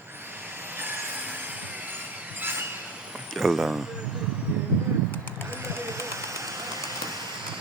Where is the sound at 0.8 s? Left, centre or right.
Right.